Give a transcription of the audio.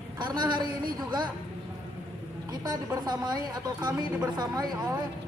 Karena hari ini juga kita dibersamai atau kami dibersamai oleh